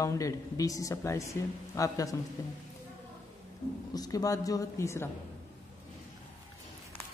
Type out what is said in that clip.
Grounded DC supply से आप क्या समझते हैं। उसके बाद जो है तीसरा।